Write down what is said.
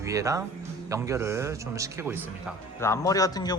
위에랑 연결을 좀 시키고 있습니다. 앞머리 같은 경우.